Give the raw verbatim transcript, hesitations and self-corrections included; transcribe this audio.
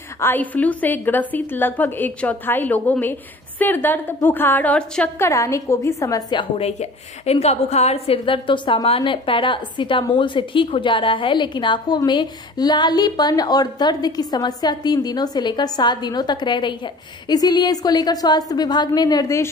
Eye flu से ग्रसित लगभग एक चौथाई लोगों में सिर दर्द, बुखार और चक्कर आने को भी समस्या हो रही है। इनका बुखार, सिर दर्द तो सामान्य पैरासिटामोल से ठीक हो जा रहा है, लेकिन आंखों में लालीपन और दर्द की समस्या तीन दिनों से लेकर सात दिनों तक रह रही है। इसीलिए इसको लेकर स्वास्थ्य विभाग ने निर्देश।